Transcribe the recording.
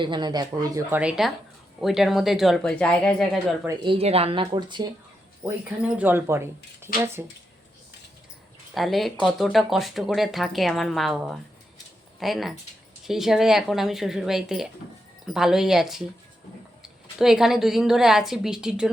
এখানে দেখো ওই যে কড়াইটা, ওইটার মধ্যে জল পড়ে, জায়গায় জায়গায় জল পড়ে। এই যে রান্না করছে ওইখানেও জল পড়ে, ঠিক আছে? তাহলে কতটা কষ্ট করে থাকে আমার মা বাবা, তাই না? সেই হিসাবে এখন আমি শ্বশুরবাড়িতে ভালোই আছি। তো এখানে দুদিন ধরে আছি বৃষ্টির জন্য।